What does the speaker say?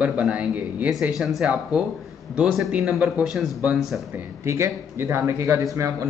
बनाएंगे। ये सेशन से आपको 2 से 3 नंबर क्वेश्चंस बन सकते हैं, ठीक है, ये ध्यान रखिएगा, जिसमें हम उन